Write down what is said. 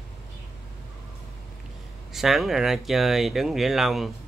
Sáng ra ra chơi, đứng rỉa lông.